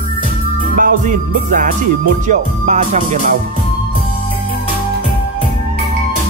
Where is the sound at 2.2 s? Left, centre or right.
Right.